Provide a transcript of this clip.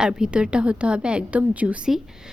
আর ভিতরটা হতে হবে একদম জুসি।